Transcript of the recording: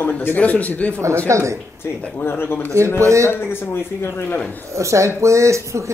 Yo quiero solicitud de información. Al alcalde. Sí, una recomendación al alcalde que se modifique el reglamento. O sea, él puede sugerir.